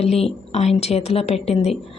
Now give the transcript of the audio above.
వెళ్ళి ఆయన చేతిలో పెట్టింది.